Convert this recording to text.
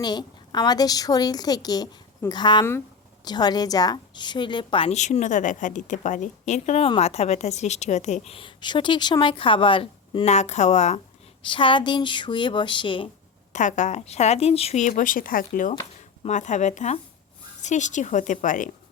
আমাদের শরীর থেকে ঘাম ঝরে যা শরীরে পানি শূন্যতা দেখা দিতে পারে। এর কারণে মাথা ব্যথা সৃষ্টি হতে। সঠিক সময় খাবার না খাওয়া, সারাদিন শুয়ে বসে থাকা, সারাদিন শুয়ে বসে থাকলেও মাথা ব্যথা সৃষ্টি হতে পারে।